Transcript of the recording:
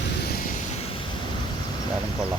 എന്തായാലും കൊള്ളാം.